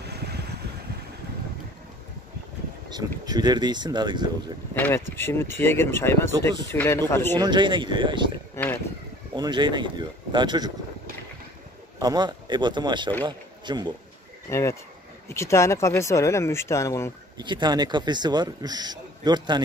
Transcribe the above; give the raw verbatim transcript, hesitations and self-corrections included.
Şimdi tüyleri değişsin, daha da güzel olacak. Evet. Şimdi tüye girmiş hayvan, sürekli tüylerini karışıyor. dokuz, onuncu ayına gidiyor ya işte. Evet. onuncu ayına gidiyor. Daha çocuk. Ama ebatı maşallah jumbo. Evet. İki tane kafesi var öyle mi? Üç tane bunun. İki tane kafesi var. Üç, dört tane.